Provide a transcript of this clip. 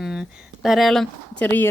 ധാരാളം ചെറിയ.